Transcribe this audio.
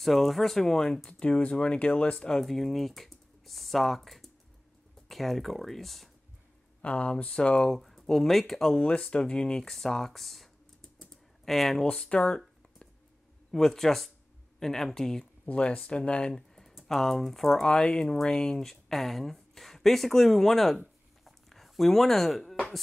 So the first thing we want to do is we want to get a list of unique sock categories. So we'll make a list of unique socks, and we'll start with just an empty list, and then for I in range n, basically we want to